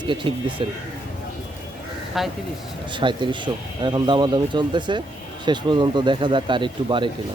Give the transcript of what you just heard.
ঠিক দিচ্ছেন? 3700। এখন দামাদামি চলতেছে, শেষ পর্যন্ত দেখা যাক আর একটু বাড়ে কিনা।